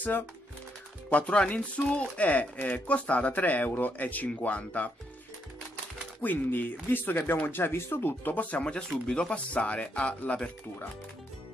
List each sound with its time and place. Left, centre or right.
1.1 s speech: left
6.2 s speech: left